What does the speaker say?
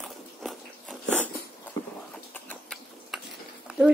(no speech)